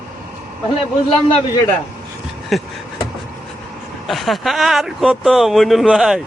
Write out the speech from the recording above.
মানে বুঝলাম না বিষয়টা। আর কত মইনুল ভাই।